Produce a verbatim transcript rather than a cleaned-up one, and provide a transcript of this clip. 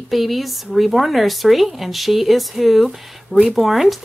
Babies Reborn Nursery, and she is who reborn.